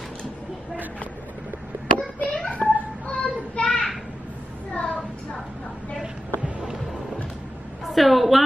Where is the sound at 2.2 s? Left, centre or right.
Left.